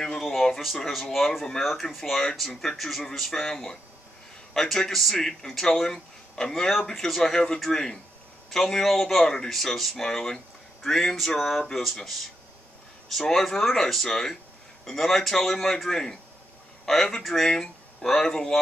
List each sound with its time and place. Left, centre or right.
0.2 s speech: centre
3.3 s speech: centre
4.6 s speech: centre